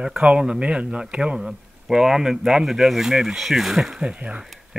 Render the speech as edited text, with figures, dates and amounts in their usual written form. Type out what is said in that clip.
They're calling them in, not killing them. Well, I'm the designated shooter. Yeah.